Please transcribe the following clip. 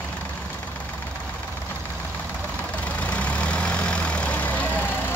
(no speech)